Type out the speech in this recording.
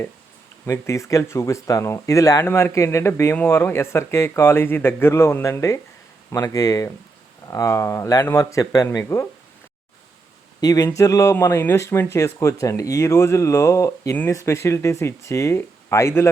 మీకు తీసుకెళ్ళి చూపిస్తాను. ఇది ల్యాండ్ మార్క్ ఏంటంటే భీమవరం ఎస్ఆర్కే కాలేజీ దగ్గరలో ఉందండి. మనకి ల్యాండ్ మార్క్ చెప్పాను మీకు. ఈ వెంచర్లో మనం ఇన్వెస్ట్మెంట్ చేసుకోవచ్చండి. ఈ రోజుల్లో ఇన్ని స్పెషాలిటీస్ ఇచ్చి 5